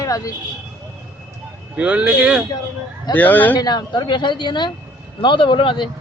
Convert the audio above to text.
বিয়া অইল নাকি? বিয়া অইয়ে? তোর বিয়া শাদী দিয়ে না? ন দে বলে মাঝে।